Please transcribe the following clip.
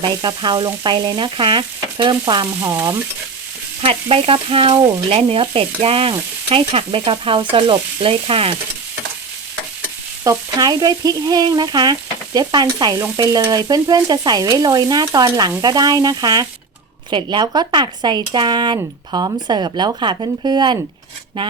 ใบกะเพราลงไปเลยนะคะ เพิ่มความหอม ผัดใบกะเพราและเนื้อเป็ดย่าง ให้ผักใบกะเพราสลบเลยค่ะ ตบท้ายด้วยพริกแห้งนะคะ เจ๊ปันใส่ลงไปเลย เพื่อนๆจะใส่ไว้โรยหน้าตอนหลังก็ได้นะคะ เสร็จแล้วก็ตักใส่จาน พร้อมเสิร์ฟแล้วค่ะเพื่อนๆน่า